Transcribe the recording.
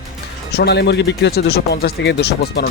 সোনালী মুরগি বিক্রি হচ্ছে 250 থেকে 255।